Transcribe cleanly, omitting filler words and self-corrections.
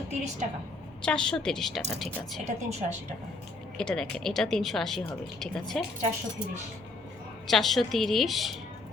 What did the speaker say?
30 টাকা। 430 টাকা, ঠিক আছে। এটা 380 টাকা। এটা দেখেন, এটা 380 হবে, ঠিক আছে। 430। 430।